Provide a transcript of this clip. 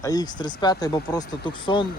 iX35 або просто Tucson.